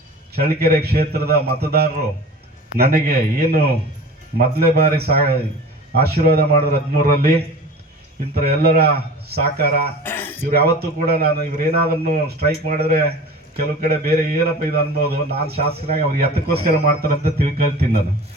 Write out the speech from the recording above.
ಚಳ್ಳಕೆರೆ ಕ್ಷೇತ್ರದ ಮತದಾರರು ನನಗೆ ಏನು ಮೊದಲೇ ಬಾರಿ ಆಶೀರ್ವಾದ ಮಾಡಿದ್ರು 13ರಲ್ಲಿ, ಇಂಥ ಎಲ್ಲರ ಸಹಕಾರ. ಇವ್ರು ಯಾವತ್ತೂ ಕೂಡ ನಾನು ಇವ್ರೇನಾದ್ರೂ ಸ್ಟ್ರೈಕ್ ಮಾಡಿದ್ರೆ ಕೆಲವು ಕಡೆ ಬೇರೆ ಏನಪ್ಪ ಇದು ಅನ್ಬೋದು, ನಾನು ಶಾಸಕನಾಗಿ ಅವ್ರು ಎತ್ತಕ್ಕೋಸ್ಕರ ಮಾಡ್ತಾರೆ ಅಂತ ತಿಳ್ಕೊಳ್ತೀನಿ ನಾನು.